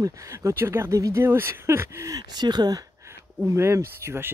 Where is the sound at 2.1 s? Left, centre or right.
Right.